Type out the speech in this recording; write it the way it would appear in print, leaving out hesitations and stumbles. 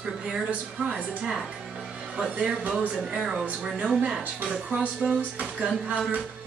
Prepared a surprise attack, but their bows and arrows were no match for the crossbows, gunpowder,